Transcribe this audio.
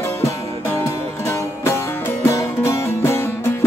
(no speech)